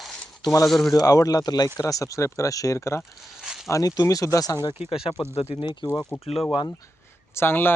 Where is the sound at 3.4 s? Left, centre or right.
Centre.